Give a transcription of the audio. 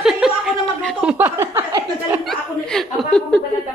Kayo ako na magluto. Tagalin pa ako nito. Aba, ako magbalat.